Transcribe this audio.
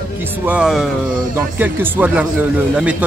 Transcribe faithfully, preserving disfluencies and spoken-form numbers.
Qui soit euh, dans quelle que soit la, la, la méthode.